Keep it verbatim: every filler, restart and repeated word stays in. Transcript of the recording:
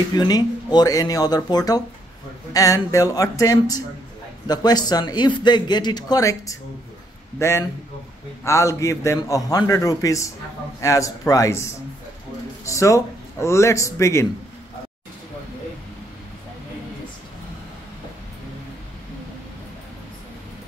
Uni or any other portal, and they'll attempt the question. If they get it correct, then I'll give them a hundred rupees as prize. So let's begin.